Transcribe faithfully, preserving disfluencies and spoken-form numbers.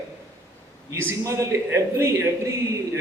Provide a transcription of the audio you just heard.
ಈ ಸಿನಿಮಾದಲ್ಲಿ every every.